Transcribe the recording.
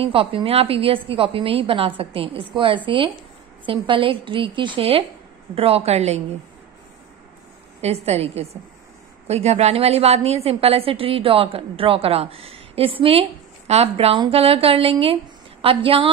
Copy में, आप EVS की कॉपी में ही बना सकते हैं। इसको ऐसे सिंपल एक ट्री की शेप ड्रॉ कर लेंगे इस तरीके से, कोई घबराने वाली बात नहीं है। सिंपल ऐसे ट्री ड्रॉ करा। इसमें आप ब्राउन कलर कर लेंगे। अब यहाँ।